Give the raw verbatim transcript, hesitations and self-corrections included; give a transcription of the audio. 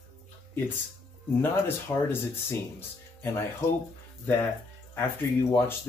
It's not as hard as it seems, and I hope that after you watch